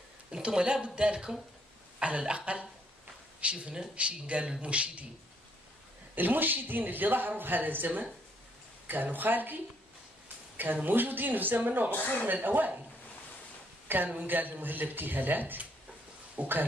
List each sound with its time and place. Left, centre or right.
0.3 s cough: centre
3.9 s speech: right
6.1 s speech: right
10.2 s a sound: right
10.8 s speech: right
13.8 s speech: right
16.4 s speech: right